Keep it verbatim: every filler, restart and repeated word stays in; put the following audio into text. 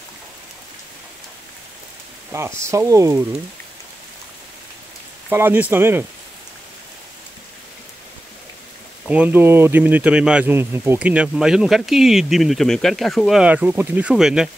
Tá só o ouro. Falar nisso também, meu. Quando diminui também mais um, um pouquinho, né? Mas eu não quero que diminui também. Eu quero que a chuva, a chuva continue chovendo, né?